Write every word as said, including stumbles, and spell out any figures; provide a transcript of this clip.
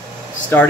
Start.